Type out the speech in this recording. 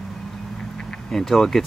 until it gets